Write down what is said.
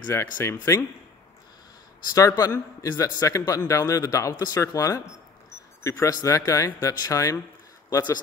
Exact same thing. Start button is that second button down there, the dot with the circle on it. If we press that guy, that chime lets us